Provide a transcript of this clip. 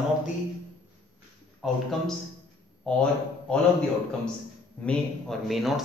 Of the outcomes or all of the outcomes may or may not.